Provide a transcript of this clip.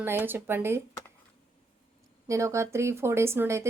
ఉన్నాయో చెప్పండి. నేను ఒక 3-4 డేస్ నుండి అయితే.